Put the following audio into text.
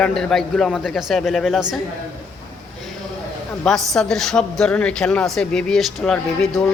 ব্র্যান্ডের বাইকগুলো আমাদের কাছে অ্যাভেলেবেল আছে। বাচ্চাদের সব ধরনের খেলনা আছে, baby stroller, baby দোলনা।